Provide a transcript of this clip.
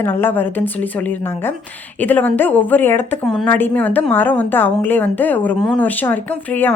நல்லா வருதுன்னு சொல்லியிருந்தாங்க. இதில் வந்து ஒவ்வொரு இடத்துக்கு முன்னாடியுமே வந்து மரம் வந்து அவங்களே வந்து ஒரு 3 வருஷம் வரைக்கும் ஃப்ரீயாக.